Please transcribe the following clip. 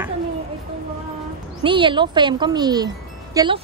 จะมีไอตัว นี่ Yellow Flame ก็มี Yellow.